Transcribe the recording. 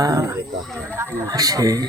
Ashe.